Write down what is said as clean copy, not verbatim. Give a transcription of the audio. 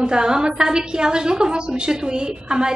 Ama sabe que elas nunca vão substituir a